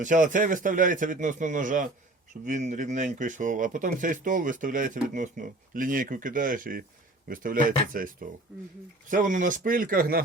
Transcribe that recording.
Спочатку цей виставляється відносно ножа, щоб він рівненько йшов, а потім цей стол виставляється відносно, лінійку кидаєш, і виставляється цей стол. Все воно на шпильках, на.